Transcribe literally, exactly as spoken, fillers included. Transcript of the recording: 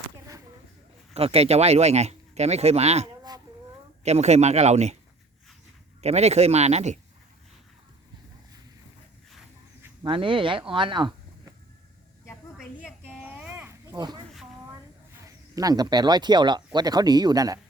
ก็แกจะไหว้ด้วยไง แกไม่เคยมา แกไม่เคยมากับเรานี่ แกไม่ได้เคยมานะดิ มานี่ยายออนเอา อย่าเพิ่งไปเรียกแก ให้แกนั่งก่อน นั่งกันแปดร้อยเที่ยวแล้วกว่าแต่เขาหนีอยู่นั่นแหละ